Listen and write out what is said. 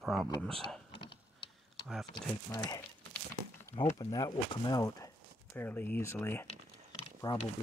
Problems. I have to take my... I'm hoping that will come out fairly easily. Probably.